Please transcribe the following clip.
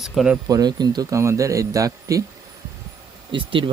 করার পরেও কিন্তু আমাদের এই দাগটি স্থির।